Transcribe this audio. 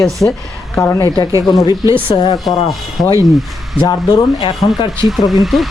গেছে, কারণ এটাকে কোনো রিপ্লেস করা হয়নি, যার দরুন এখনকার চিত্র কিন্তু।